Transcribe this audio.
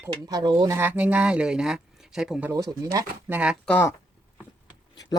ผงพะโล้นะคะ ง่ายๆเลยนะคะใช้ผงพะโล้สูตรนี้นะคะ ก็